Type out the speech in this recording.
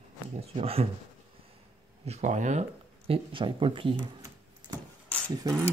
Bien sûr, je vois rien et j'arrive pas à le plier. C'est funny.